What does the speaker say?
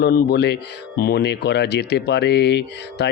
বলে মনে করা যেতে পারে। তাই।